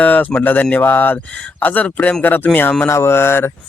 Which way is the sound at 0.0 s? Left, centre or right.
Left.